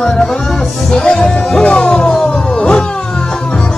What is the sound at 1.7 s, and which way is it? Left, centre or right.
Music, left.